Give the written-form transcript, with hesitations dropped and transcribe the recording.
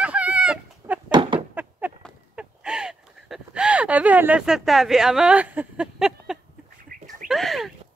أبي هلا سرتابي أما.